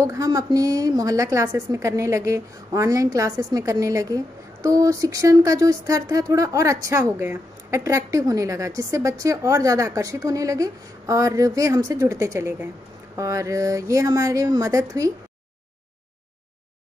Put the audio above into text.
हम अपने मोहल्ला क्लासेस में करने लगे, ऑनलाइन क्लासेस में करने लगे, तो शिक्षण का जो स्तर था थोड़ा और अच्छा हो गया, अट्रैक्टिव होने लगा, जिससे बच्चे और ज़्यादा आकर्षित होने लगे और वे हमसे जुड़ते चले गए और ये हमारी मदद हुई।